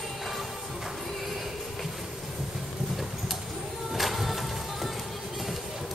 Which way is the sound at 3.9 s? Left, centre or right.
Centre.